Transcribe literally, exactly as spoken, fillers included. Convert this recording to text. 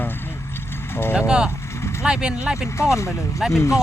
นี่ อ๋อ แล้วก็ไล่เป็นไล่เป็นก้อนไปเลยไล่เป็นก้อน